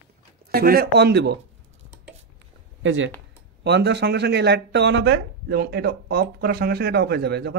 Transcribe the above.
এখানে অন দিব, এই যে অন দেওয়ার সঙ্গে সঙ্গে এই লাইটটা অন হবে এবং এটা অফ করার সঙ্গে সঙ্গে এটা অফ হয়ে যাবে। যখন।